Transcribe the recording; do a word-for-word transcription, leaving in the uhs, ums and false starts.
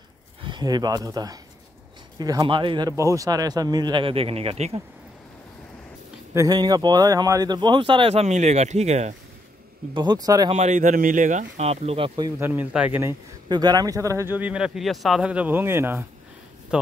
यही बात होता है, क्योंकि हमारे इधर बहुत सारा ऐसा मिल जाएगा देखने का, ठीक है। देखिए इनका पौधा हमारे इधर बहुत सारा ऐसा मिलेगा, ठीक है, बहुत सारे हमारे इधर मिलेगा। आप लोग का कोई उधर मिलता है कि नहीं, क्योंकि ग्रामीण क्षेत्र से जो भी मेरा प्रिय साधक जब होंगे ना। तो।